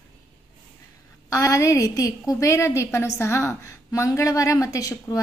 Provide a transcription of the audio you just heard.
ಅದೇ ರೀತಿ ಕುಬೇರ ದೀಪನೂ ಸಹ ಮಂಗಳವಾರ ಮತ್ತು ಶುಕ್ರವಾರ.